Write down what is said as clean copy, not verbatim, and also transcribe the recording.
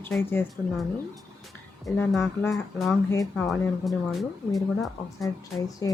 Try చేస్తున్నాను. ఇలా నాకులా long hair కావాలి అనుకునే వాళ్ళు మీరు కూడా ఒకసారి ట్రై చేయండి.